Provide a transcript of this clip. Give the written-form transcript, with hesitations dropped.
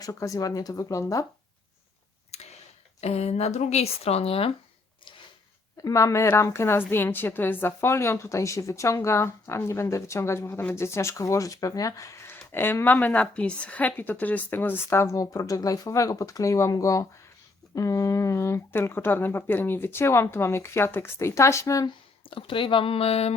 Przy okazji ładnie to wygląda. Na drugiej stronie mamy ramkę na zdjęcie, to jest za folią, tutaj się wyciąga, a nie będę wyciągać, bo potem będzie ciężko włożyć pewnie. Mamy napis Happy, to też jest z tego zestawu Project Life'owego, podkleiłam go tylko czarnym papierem i wycięłam. Tu mamy kwiatek z tej taśmy, o której Wam